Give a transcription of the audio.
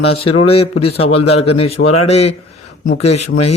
Shirole, police Havaldar Ganesh Varade, Mukesh.